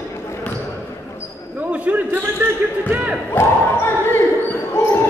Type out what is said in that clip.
No, shoot it, Jeff right there. Give it to Jeff.